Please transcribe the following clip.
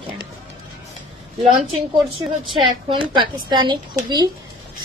Launching করছি হচ্ছে এখন পাকিস্তানি খুবই।